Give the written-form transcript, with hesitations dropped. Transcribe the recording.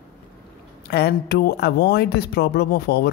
And to avoid this problem of